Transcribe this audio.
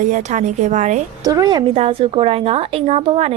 ရက်ထနေခဲ့ပါတယ်။သူတို့ရဲ့မိသားစုကိုယ်တိုင်ကအိမ်ငှားဘဝနဲ့။